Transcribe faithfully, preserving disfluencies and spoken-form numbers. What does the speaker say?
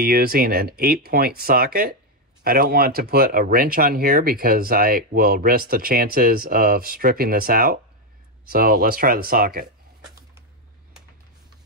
Using an eight point socket. I don't want to put a wrench on here because I will risk the chances of stripping this out. So let's try the socket.